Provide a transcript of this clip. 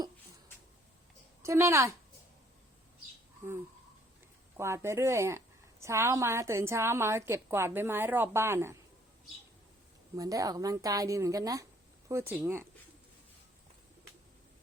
ช่วยแม่หน่อย กวาดไปเรื่อยอ่ะเช้ามาตื่นเช้ามาเก็บกวาดใบไม้รอบบ้านอ่ะ เหมือนได้ออกกำลังกายดีเหมือนกันนะ พูดถึงอ่ะ